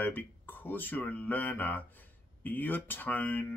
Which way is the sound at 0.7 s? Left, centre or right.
Left.